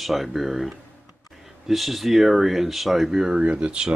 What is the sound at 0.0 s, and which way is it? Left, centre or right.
Speech, centre.